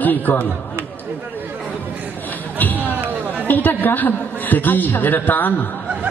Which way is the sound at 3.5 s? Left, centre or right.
Left.